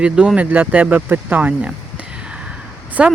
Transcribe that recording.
Відомі для тебе питання. Саме.